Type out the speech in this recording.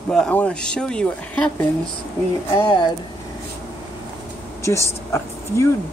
But I want to show you what happens when you add just a few